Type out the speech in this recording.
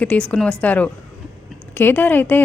తీసుకుని వస్తారు. కేదార్ అయితే.